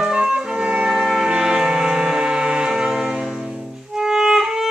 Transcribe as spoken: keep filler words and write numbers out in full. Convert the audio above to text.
(no speech)